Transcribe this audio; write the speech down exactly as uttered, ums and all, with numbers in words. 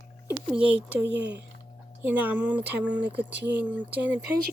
얘 있죠, 얘. 얘는 안 먹는 잘 먹는 그 뒤에 있는 쟤는 편식.